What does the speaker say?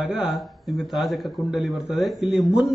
ನಿಮಗೆ ತಾಜಕ ಕುಂಡಲಿ ಬರ್ತದೆ. ಇಲ್ಲಿ.